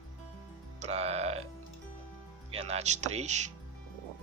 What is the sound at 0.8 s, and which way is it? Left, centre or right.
Speech, right.